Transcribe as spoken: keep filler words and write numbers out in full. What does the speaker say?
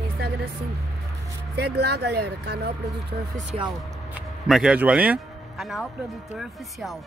Instagram sim. Segue lá, galera. Canal Produtor Oficial. Como é que é, de balinha? Canal Produtor Oficial.